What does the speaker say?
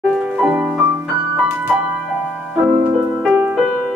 (no speech)